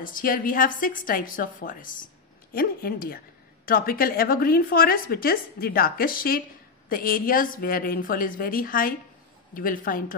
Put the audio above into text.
Here we have six types of forests in India. Tropical evergreen forest, which is the darkest shade, the areas where rainfall is very high, you will find.